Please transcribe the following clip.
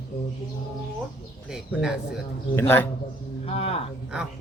โอ้เลขมันน่าเสื่อถือ เห็นอะไร 5 เอ้า